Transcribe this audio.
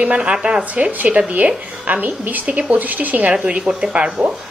পরিমাণ আটা আছে সেটা দিয়ে আমি 20 থেকে 25টি সিঙ্গারা তৈরি করতে পারবো।